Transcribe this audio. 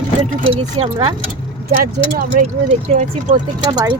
ঢুকে গেছি আমরা, যার জন্য আমরা এগুলো দেখতে পাচ্ছি প্রত্যেকটা বাড়ি।